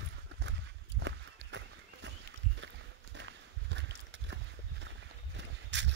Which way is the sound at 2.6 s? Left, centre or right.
Right.